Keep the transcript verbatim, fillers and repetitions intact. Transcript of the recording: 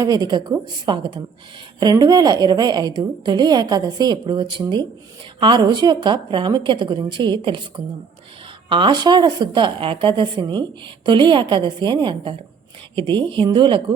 వేదికకు స్వాగతం. రెండు వేల ఇరవై ఐదు తొలి ఏకాదశి ఎప్పుడు వచ్చింది? ఆ రోజు యొక్క ప్రాముఖ్యత గురించి తెలుసుకుందాం. ఆషాఢ శుద్ధ ఏకాదశిని తొలి ఏకాదశి అని అంటారు. ఇది హిందువులకు.